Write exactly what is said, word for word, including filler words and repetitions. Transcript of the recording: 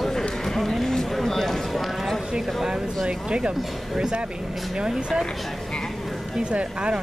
Came in the desk and I asked Jacob, I was like, Jacob, where's Abby? And you know what he said? He said, I don't